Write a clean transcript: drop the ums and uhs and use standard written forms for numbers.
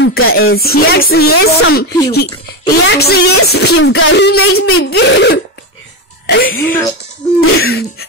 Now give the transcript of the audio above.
Puka is. He actually is some. He actually is Puka. He makes me puke.